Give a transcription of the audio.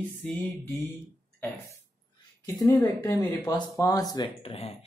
C D F। कितने vector हैं मेरे पास? 5 वेक्टर हैं।